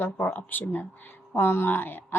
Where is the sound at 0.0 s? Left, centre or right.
Left.